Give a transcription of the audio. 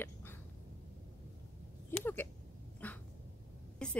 Pienso que ese.